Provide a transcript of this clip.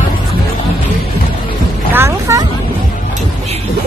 Danke.